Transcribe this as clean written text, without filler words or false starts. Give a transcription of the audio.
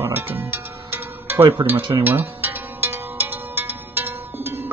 I can play pretty much anywhere.